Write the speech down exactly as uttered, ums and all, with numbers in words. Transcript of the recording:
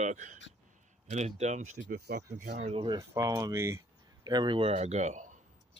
And this dumb, stupid fucking coward over here following me everywhere I go.